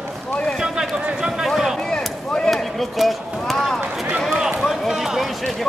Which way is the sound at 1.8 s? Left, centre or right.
Centre.